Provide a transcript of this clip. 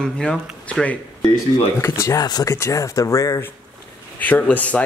You know, it's great. It used to be like, look at Jeff, look at Jeff, the rare shirtless